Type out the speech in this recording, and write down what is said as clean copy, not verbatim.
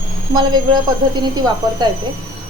तुम्हाला वेगवेगळ्या पद्धतीने ती वापरता येते.